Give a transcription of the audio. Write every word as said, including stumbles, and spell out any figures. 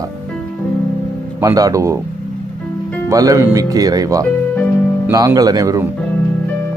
மன்றாடுவோம். வல்லமை மிக்க இறைவா, நாங்கள் அனைவரும்.